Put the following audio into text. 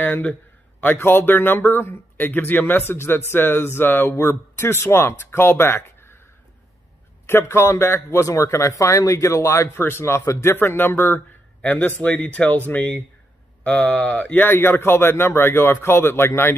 And I called their number. It gives you a message that says, we're too swamped, call back. Kept calling back, wasn't working. I finally get a live person off a different number, and this lady tells me, yeah, you got to call that number. I go, I've called it like 90